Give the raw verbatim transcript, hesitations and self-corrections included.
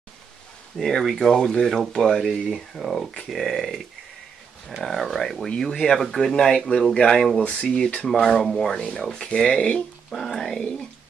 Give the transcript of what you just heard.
There we go, little buddy. Okay. All right. Well, you have a good night, little guy, and we'll see you tomorrow morning, okay? Bye.